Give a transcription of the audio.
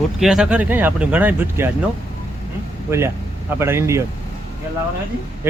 ભૂટકે હતા ખરી કઈ આપણે ઘણા ભૂટકે આજનો ઓલ્યા આપણા ઇન્ડિયન.